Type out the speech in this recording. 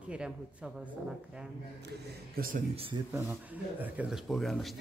Kérem, hogy szavazzanak rám. Köszönjük szépen a kedves polgármester.